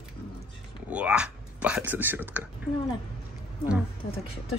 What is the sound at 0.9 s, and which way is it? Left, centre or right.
Speech, centre.